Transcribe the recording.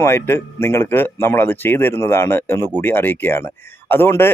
ആയിട്ട് നിങ്ങൾക്ക് നമ്മളത് ചെയ്തു തരുന്നതാണ് എന്ന് കൂടി അറിയിക്കുകയാണ്. അതുകൊണ്ട്.